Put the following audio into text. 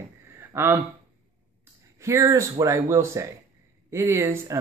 Here's what I will say. It is an